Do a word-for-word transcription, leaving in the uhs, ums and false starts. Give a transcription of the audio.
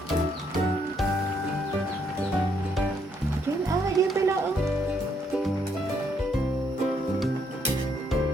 Diyan, ah, diyan pala, oh.